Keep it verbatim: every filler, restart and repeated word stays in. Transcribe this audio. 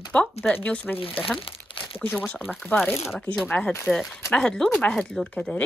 ب مية وثمانين درهم، وكيجيو ما شاء الله كبارين، راه كيجيو مع هاد مع هاد اللون ومع هاد اللون كذلك.